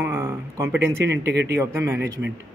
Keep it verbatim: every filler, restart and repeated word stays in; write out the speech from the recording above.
Competency and integrity of the management.